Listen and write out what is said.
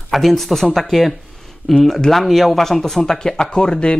A więc to są takie, dla mnie, ja uważam, to są takie akordy.